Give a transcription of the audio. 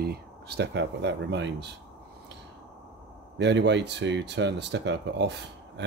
Step output, that remains. The only way to turn the step output off